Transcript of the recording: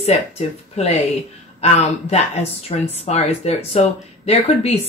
Deceptive play that has transpired there. So there could be